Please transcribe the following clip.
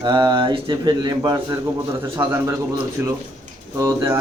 Stephen লেম্পার্সের কবুতর আছে, শাহজাহান ভাইয়ের কবুতর ছিল। তো।